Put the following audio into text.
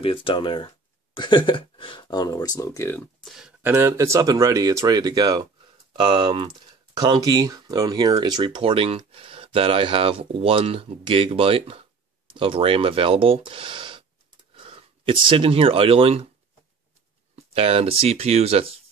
Maybe it's down there. I don't know where it's located. And then it's up and ready. It's ready to go. Conky on here is reporting that I have 1 gigabyte of RAM available. It's sitting here idling, and the CPU is at